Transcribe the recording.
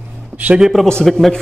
Cheguei para você ver como é que